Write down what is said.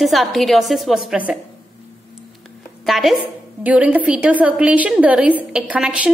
Arteriosus was present. That is, during the fetal circulation, there is a connection